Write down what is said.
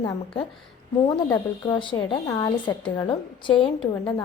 നമുക്ക് 3 double ക്രോഷയുടെ 4 സെറ്റുകളും chain 2-ന്റെ.